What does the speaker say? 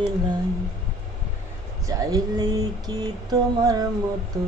চাইলেই কি তোমার মতো।